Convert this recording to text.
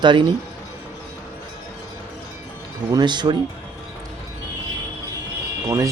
Tarini, Bhuvaneshwari, Ganesh.